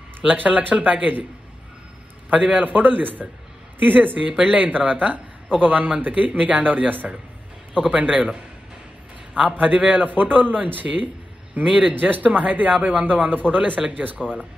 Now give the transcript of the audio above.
లక్షల లక్షల ప్యాకేజీ, 10,000 ఫోటోలు తీస్తాడు. తీసేసి పెళ్ళి అయిన తర్వాత ఒక 1 మంత్కి మీకు హ్యాండ్ ఓవర్ చేస్తాడు ఒక పెన్ డ్రైవ్లో. ఆ 10,000 ఫోటోల్లోంచి మీరు జస్ట్ మహా అయితే 50, 100 ఫోటోలే సెలెక్ట్ చేసుకోవాలి.